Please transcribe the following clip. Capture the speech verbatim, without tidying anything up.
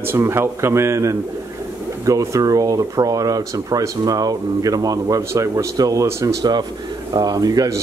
Some help come in and go through all the products and price them out and get them on the website. We're still listing stuff. Um, you guys are